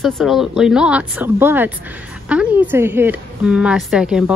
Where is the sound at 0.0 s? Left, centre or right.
Centre.